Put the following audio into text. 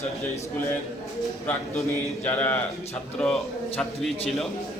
স্কুলের প্রাক্তনী যারা ছাত্র ছাত্রী ছিল।